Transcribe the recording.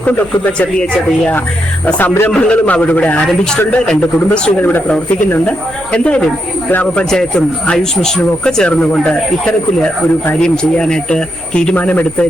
കൊണ്ടൊക്കുന്ന ചെറിയ ചെറിയ സംരംഭങ്ങളും അവിടെ ഇവിടെ ആരംഭിച്ചിട്ടുണ്ട്. 2 കുടുംബശ്രീകൾ ഇവിടെ പ്രവർത്തിക്കുന്നുണ്ട്. എന്തായാലും ഗ്രാമപഞ്ചായത്തും ആയുഷ് മിഷനും ഒക്കെ ചേർന്നുകൊണ്ട് ഇത്തരത്തിൽ ഒരു കാര്യം ചെയ്യാനായിട്ട് തീരുമാനമെടുത്ത്.